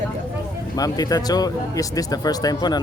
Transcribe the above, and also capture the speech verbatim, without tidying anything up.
Ma'am Tita Cho, is this the first time po na